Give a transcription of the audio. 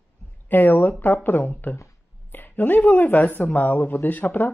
Ela tá pronta. Eu nem vou levar essa mala, vou deixar pra